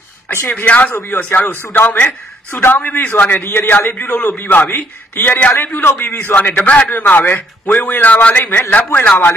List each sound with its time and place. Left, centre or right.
0.7 s a man's voice: left
6.5 s a man's voice: left